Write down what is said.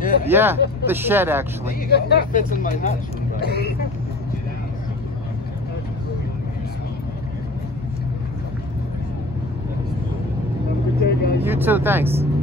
Yeah, the shed actually. That fits in my hutch. Have a good day, guys. You too, thanks.